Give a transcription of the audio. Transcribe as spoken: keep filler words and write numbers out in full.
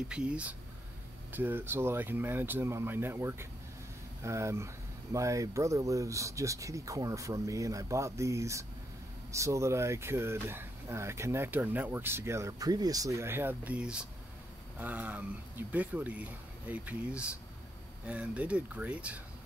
Ps to so that I can manage them on my network. Um, my brother lives just kitty corner from me, and I bought these so that I could uh, connect our networks together. Previously, I had these um, Ubiquiti A Ps, and they did great.